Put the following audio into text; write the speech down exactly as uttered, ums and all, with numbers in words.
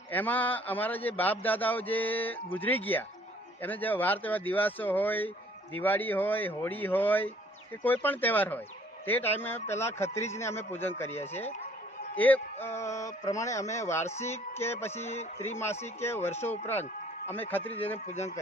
એમાં અમારા જે બાપ દાદાઓ જે ગુજરી ગયા, એને જે વાર તહેવાર, દિવાસો હોય, દિવાળી હોય, હોળી હોય કે કોઈ પણ તહેવાર હોય, તે ટાઈમે પહેલાં ખત્રીજને અમે પૂજન કરીએ છીએ. એ પ્રમાણે અમે વાર્ષિક કે પછી ત્રિમાસિક કે વર્ષો ઉપરાંત અમે ખત્રીજીને પૂજન કરીએ.